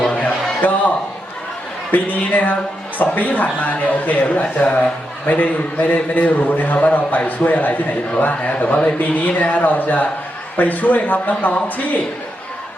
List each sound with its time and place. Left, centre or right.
0.1 s music: left
1.9 s a man's voice: left